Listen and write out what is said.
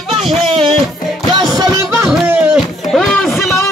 Bivahe, byose bivahe, ubuzima.